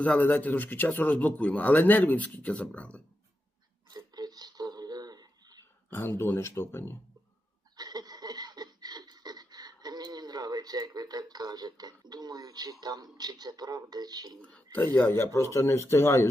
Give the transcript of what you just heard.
Сказали, дайте трошки часу, розблокуємо. Але нервів скільки забрали. Ти представляєш? Гандони штопані. Мені нравится, як ви так кажете. Думаю, чи це правда, чи ні. Та я просто не встигаю.